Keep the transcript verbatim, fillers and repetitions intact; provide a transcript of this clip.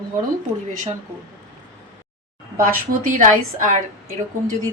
গরম পরিবেশন করব। বাসমতি রাইস আর এরকম যদি।